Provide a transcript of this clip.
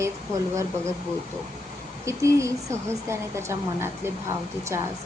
खोलवर बघत बोलतो. किती सहज त्याने त्याच्या मनातले भाव तिच्या.